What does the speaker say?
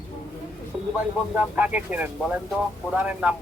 পুঁজিবাড়ি বনগ্রাম কাকে চেনেন বলেন তো? প্রধানের নাম।